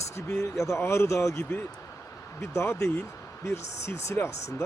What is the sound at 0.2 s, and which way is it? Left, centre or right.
Speech, left.